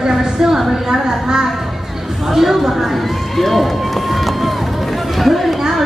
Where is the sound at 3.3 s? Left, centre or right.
Centre.